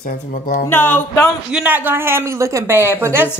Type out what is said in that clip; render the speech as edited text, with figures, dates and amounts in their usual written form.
Santa McLaughlin. No, don't. You're not gonna have me looking bad. But that's.